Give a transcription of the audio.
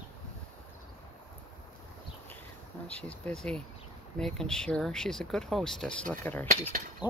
Well, she's busy making sure. She's a good hostess. Look at her. She's, oh,